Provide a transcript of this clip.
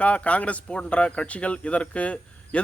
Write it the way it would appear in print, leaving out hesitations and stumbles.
காங்கிரஸ் போன்ற கட்சிகள் இதற்கு